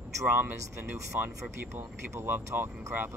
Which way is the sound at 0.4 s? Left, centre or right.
Right.